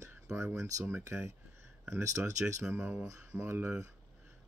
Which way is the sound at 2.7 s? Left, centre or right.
Right.